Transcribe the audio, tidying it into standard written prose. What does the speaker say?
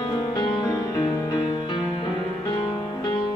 (no speech)